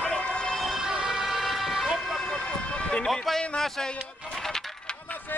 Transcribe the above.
Hoppa in här, tjejer!